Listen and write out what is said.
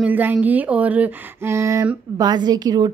मिल जाएंगी। और बाजरे की रोटी।